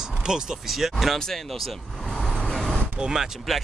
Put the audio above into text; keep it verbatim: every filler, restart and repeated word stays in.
Post office, yeah? You know what I'm saying though, Sam? All matching black.